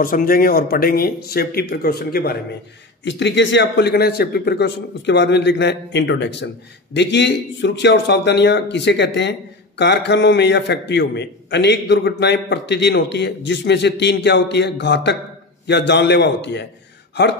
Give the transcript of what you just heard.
और समझेंगे और पढ़ेंगे सेफ्टी प्रिकॉशन के बारे में। इस तरीके से आपको लिखना है सेफ्टी प्रिकॉशन, उसके बाद में लिखना है इंट्रोडक्शन। देखिए, सुरक्षा और सावधानियां किसे कहते हैं? कारखानों में या फैक्ट्रियों में अनेक दुर्घटनाएं प्रतिदिन होती है, जिसमें से तीन क्या होती है? घातक या जानलेवा होती है। हर